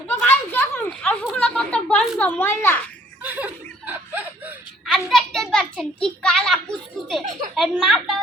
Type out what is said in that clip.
তো গাইস দেখুন আলুগুলো কত গন্ধ ময়লা, আর দেখতে পাচ্ছেন কি কালা কুচকুচে। এর মাটা।